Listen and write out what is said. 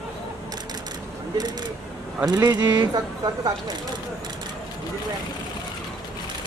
Anjali ji. Sir के साथ में।